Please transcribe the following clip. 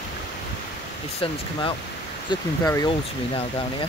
The sun's come out. It's looking very autumny now down here.